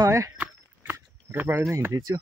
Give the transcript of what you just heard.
है, रोडबाट नै हिँड्दैछु।